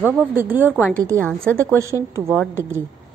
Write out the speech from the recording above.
Adverb of degree or quantity answer the question to what degree.